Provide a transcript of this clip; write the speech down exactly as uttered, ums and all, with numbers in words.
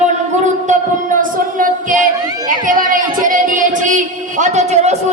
গুরুত্বপূর্ণ সুন্নতকে একেবারেই ছেড়ে দিয়েছি, অথচ রসুল।